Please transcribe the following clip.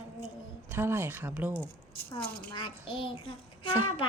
เท่าไหร่ครับลูก ของบาทเองครับ5 บาท.